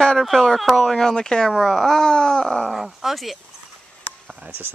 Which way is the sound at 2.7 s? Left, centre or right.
Centre.